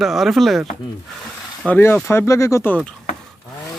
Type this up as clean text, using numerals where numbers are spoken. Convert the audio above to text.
RFL এর। আর ইয়া 5 লাগে কত?